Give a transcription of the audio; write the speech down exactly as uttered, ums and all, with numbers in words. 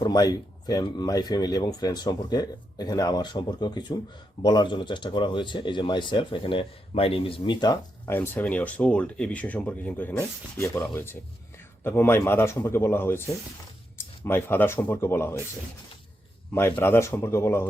My my family এবং friends সম্পর্কে এখানে আমার সম্পর্কেও কিছু বলার জন্য চেষ্টা করা হয়েছে। এই যে my self, এখানে my name is Mita, I am seven years old, এই বিষয় সম্পর্কে কিন্তু এখানে ইয়ে করা হয়েছে। তারপর my mother সম্পর্কে বলা হয়েছে, my father সম্পর্কে বলা হয়েছে, my brother সম্পর্কে বলা।